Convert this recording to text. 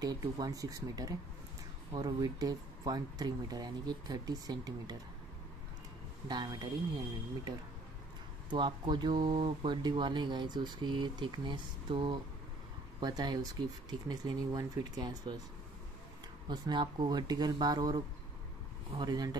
है 2.6 मीटर है और विड्थ है 0.3 मीटर, यानी कि 30 centimetre diameter in metre. तो आपको जो पड्डी वाले गाइस उसकी थिकनेस तो पता है, उसकी थिकनेस लेनी 1 फीट के आसपास। उसमें आपको वर्टिकल बार और हॉरिजॉन्टल।